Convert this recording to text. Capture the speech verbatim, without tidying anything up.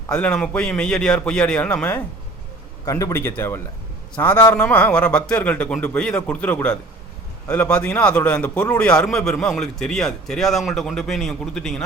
அதில் நம்ம போய் மெய்யடியார் பொய்யடியார் நம்ம கண்டுபிடிக்க தேவையில்ல. சாதாரணமாக வர பக்தர்கள்ட்ட கொண்டு போய் இதை கொடுத்துடக்கூடாது. அதில் பார்த்தீங்கன்னா அதோட அந்த பொருளுடைய அருமை பெருமை அவங்களுக்கு தெரியாது. தெரியாதவங்கள்ட்ட கொண்டு போய் நீங்கள் கொடுத்துட்டீங்கன்னா.